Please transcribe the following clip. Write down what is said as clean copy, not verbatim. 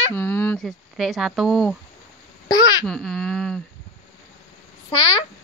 Titik satu. Ba. Sa.